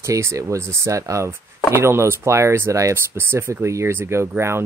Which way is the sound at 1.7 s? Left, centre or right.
Right.